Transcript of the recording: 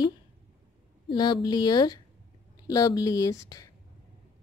Lovelier, loveliest.